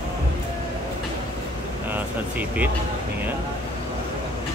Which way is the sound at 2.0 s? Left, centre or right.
Centre.